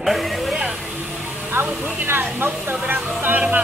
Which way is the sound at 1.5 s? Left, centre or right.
Right.